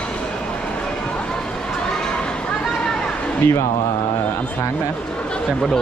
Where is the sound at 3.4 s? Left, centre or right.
Left.